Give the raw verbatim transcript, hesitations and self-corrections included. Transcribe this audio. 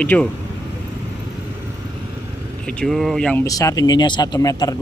Tujuh. Tujuh yang besar tingginya satu meter.